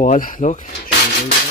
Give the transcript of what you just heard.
While, look,